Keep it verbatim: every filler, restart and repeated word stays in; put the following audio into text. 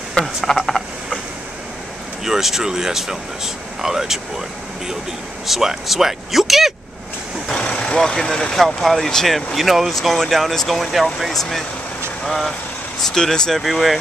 Yours truly has filmed this. Holla at your boy, B O D. Swag, swag, you can! Walking in the Cal Poly gym, you know what's going down, it's going down basement. Uh, students everywhere.